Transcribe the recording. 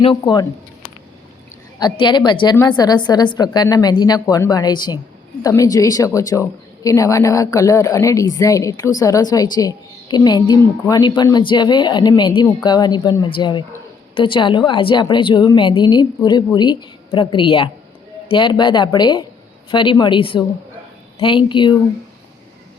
નો કોન. અત્યારે બજારમાં સરસ સરસ પ્રકારના મહેંદીના કોન બને છે. તમે જોઈ શકો છો કે નવા નવા કલર અને ડિઝાઇન એટલું સરસ હોય છે કે મહેંદી મૂકવાની પણ મજા આવે અને મહેંદી મુકાવવાની પણ મજા આવે. તો ચાલો, આજે આપણે જોયું મહેંદીની પૂરેપૂરી પ્રક્રિયા. ત્યારબાદ આપણે ફરી મળીશું. Thank you.